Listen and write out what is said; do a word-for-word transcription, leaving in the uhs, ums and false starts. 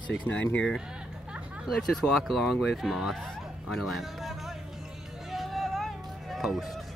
Six nine here. Let's just walk along with moss on a lamp post.